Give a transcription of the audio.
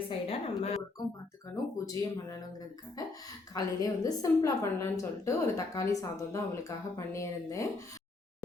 சைடாக நம்ம ஒர்க்கும் பார்த்துக்கணும், பூஜையும் பண்ணணுங்கிறதுக்காக காலையிலே வந்து சிம்பிளாக பண்ணலான்னு சொல்லிட்டு ஒரு தக்காளி சாதம் தான் அவளுக்காக பண்ணியிருந்தேன்.